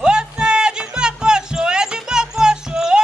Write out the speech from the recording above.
Você é de bocochô, é de bocochô.